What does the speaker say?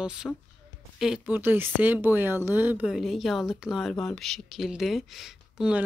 Olsun. Evet, burada ise boyalı böyle yağlıklar var bu şekilde. Bunların